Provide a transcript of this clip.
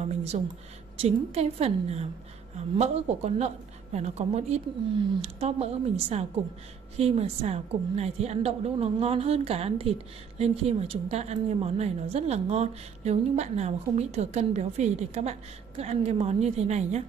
Mình dùng chính cái phần mỡ của con lợn và nó có một ít tóp mỡ mình xào cùng. Khi mà xào cùng này thì ăn đậu đỗ nó ngon hơn cả ăn thịt, nên khi mà chúng ta ăn cái món này nó rất là ngon. Nếu như bạn nào mà không bị thừa cân béo phì thì các bạn cứ ăn cái món như thế này nhé.